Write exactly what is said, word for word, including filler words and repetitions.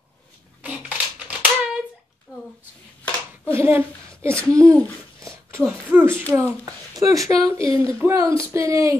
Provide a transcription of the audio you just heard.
Okay. Oh, sorry. Okay then, let's move to our first round. First round is in the ground spinning.